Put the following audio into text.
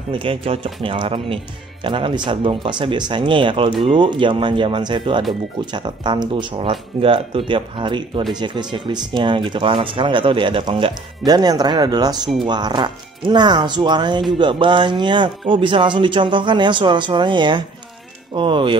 Nih kayaknya cocok nih alarm nih. Karena kan di saat bulan puasa biasanya ya, kalau dulu zaman-zaman saya tuh ada buku catatan tuh, sholat nggak tuh tiap hari tuh ada checklist-checklistnya gitu. Kalau anak sekarang nggak tahu deh ada apa nggak. Dan yang terakhir adalah suara. Nah, suaranya juga banyak. Oh, bisa langsung dicontohkan ya suara-suaranya ya. Oh ya.